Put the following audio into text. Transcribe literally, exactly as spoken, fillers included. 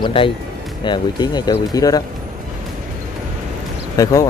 Bên đây nè, vị trí ngay chỗ vị trí đó đó, hơi khó.